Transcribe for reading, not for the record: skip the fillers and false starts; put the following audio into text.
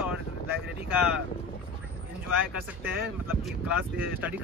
और लाइब्रेरी का एंजॉय कर सकते हैं, मतलब कि क्लास स्टडी।